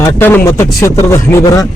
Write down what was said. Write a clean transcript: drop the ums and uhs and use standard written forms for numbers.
ಅಟಲ್ ಮತಕ್ಷೇತ್ರದ ಹಣಿಬರ.